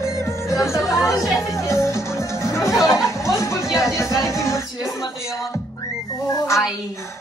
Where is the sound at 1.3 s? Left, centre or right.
Left.